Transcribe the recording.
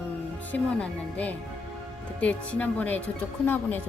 심어놨는데 그때 지난번에 저쪽 큰 화분에서.